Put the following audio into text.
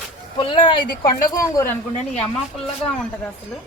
పుల్ల ఇది కొండ గోంగూర అనుకుంటాను, యమ్మ పుల్లగా ఉంటుంది అసలు.